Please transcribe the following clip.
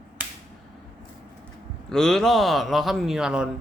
หรือรอครับมีมารอน